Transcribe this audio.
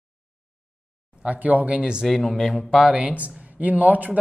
Aqui eu organizei no mesmo parênteses e note o